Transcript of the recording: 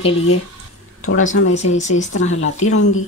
के लिए थोड़ा सा मैं इसे इस तरह हिलाती रहूँगी।